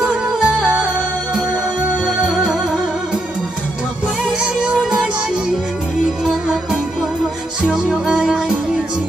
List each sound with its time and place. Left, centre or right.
0.0 s music: centre
2.0 s music: centre
4.4 s music: right
7.6 s music: centre